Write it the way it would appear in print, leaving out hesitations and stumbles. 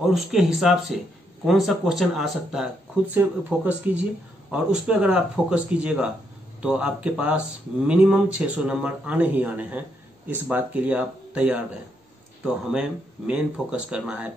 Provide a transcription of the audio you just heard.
और उसके हिसाब से कौन सा क्वेश्चन आ सकता है खुद से फोकस कीजिए, और उस पर अगर आप फोकस कीजिएगा तो आपके पास मिनिमम 600 नंबर आने ही आने हैं। इस बात के लिए आप तैयार रहें। तो हमें मेन फोकस करना है।